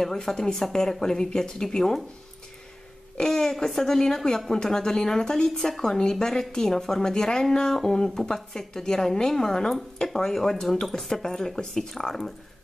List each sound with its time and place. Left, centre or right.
0.0 s speech: centre
3.2 s speech: centre